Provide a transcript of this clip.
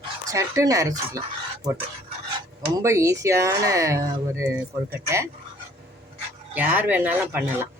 சட்டுன்னு அரைச்சிக்கலாம் போட்டு. ரொம்ப ஈஸியான ஒரு கொழுக்கட்டை, யார் வேணாலும் பண்ணலாம்.